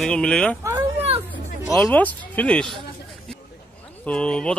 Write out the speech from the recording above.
को मिलेगा। Almost finish. तो बहुत।